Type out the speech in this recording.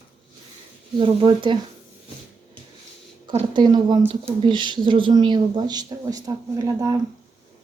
Зробити картину вам таку більш зрозумілу, бачите, ось так виглядає.